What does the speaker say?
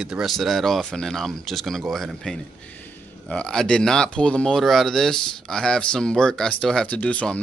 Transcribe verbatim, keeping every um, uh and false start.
Get the rest of that off, and then I'm just gonna go ahead and paint it. Uh, I did not pull the motor out of this. I have some work I still have to do, so I'm